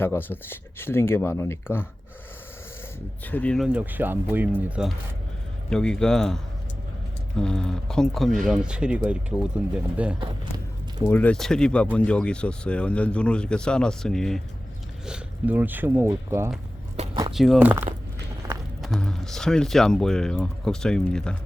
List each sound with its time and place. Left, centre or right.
0.0 s speech: centre
3.2 s speech: centre
11.0 s speech: centre
17.0 s a sound: right
17.3 s speech: centre